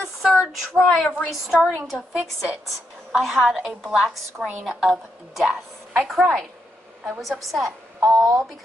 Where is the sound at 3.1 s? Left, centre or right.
Centre.